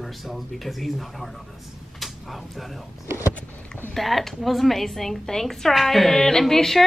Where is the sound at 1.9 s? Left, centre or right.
Centre.